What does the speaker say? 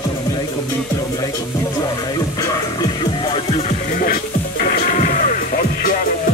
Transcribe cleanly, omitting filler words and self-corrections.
Jamaica, me, Jamaica, me, Jamaica. I shot.